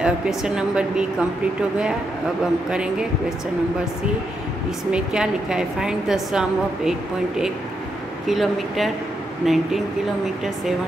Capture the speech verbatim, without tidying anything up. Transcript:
Question number B complete हो गया। अब हम करेंगे question number C. इसमें क्या लिखा है, find the sum of eight point eight kilometre, nineteen kilometre, seven.